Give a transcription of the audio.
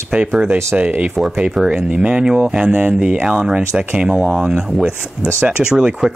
Paper. They say A4 paper in the manual, and then the Allen wrench that came along with the set. Just really quickly.